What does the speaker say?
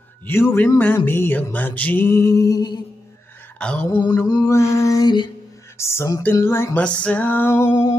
You remind me of my G. I wanna write it something like myself.